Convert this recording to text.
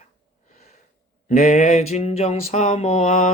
내 진정 사모함.